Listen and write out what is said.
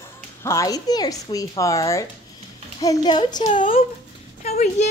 Hi there, sweetheart. Hello, Tobe. How are you?